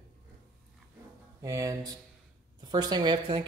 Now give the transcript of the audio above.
And the first thing we have to think